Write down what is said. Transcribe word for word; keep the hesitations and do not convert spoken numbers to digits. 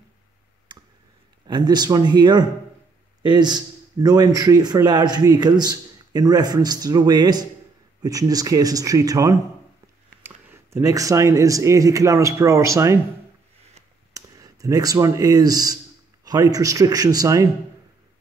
And this one here is no entry for large vehicles in reference to the weight, which in this case is three ton. The next sign is eighty kilometers per hour sign. The next one is height restriction sign.